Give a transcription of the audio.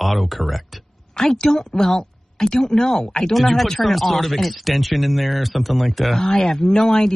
autocorrect? I don't know. I don't know how to turn it off. Some sort of extension in there or something like that? I have no idea.